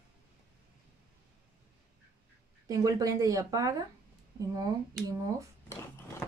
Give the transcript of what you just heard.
Tengo el prende y apaga en on y en off.